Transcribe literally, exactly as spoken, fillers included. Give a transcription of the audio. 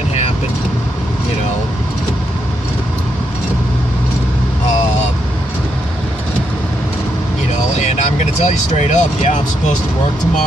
Happen, you know. Uh, you know, and I'm gonna tell you straight up, yeah, I'm supposed to work tomorrow.